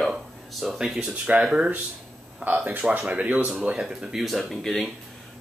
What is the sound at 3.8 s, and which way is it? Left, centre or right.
Speech, centre.